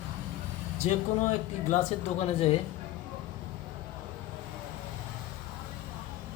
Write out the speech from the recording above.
যে কোনো একটি গ্লাসের দোকানে যেয়ে।